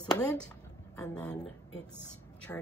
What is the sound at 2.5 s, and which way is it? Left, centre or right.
Speech, centre.